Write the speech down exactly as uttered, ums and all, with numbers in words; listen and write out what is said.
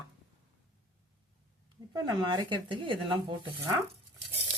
இப்போ நம்ம அரைக்கிறதுக்கு இதெல்லாம் போட்டுக்கலாம்.